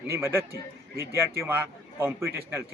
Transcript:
મદદથી વિદ્યાર્થીઓમાં કોમ્પ્યુટેશનલ.